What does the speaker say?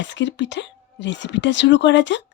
আজকের পিঠার রেসিপিটা শুরু করা যাক।